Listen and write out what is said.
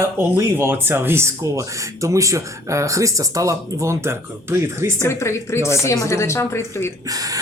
Олива оця військова, тому що Христя стала волонтеркою. Привіт, Христя. Привіт, привіт, привіт Давай так зробимо. всім глядачам, привіт, привіт.